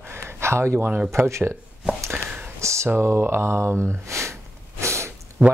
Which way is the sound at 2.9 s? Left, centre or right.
Right.